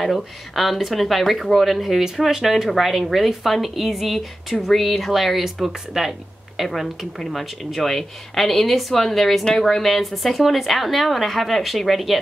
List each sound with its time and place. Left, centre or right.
0.0 s speech: centre